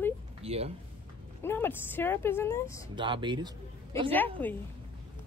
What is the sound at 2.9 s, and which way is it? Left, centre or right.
Speech, centre.